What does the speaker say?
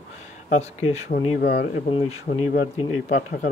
আজকে শনিবার এবং এই শনিবার দিন এই পাঠাগার।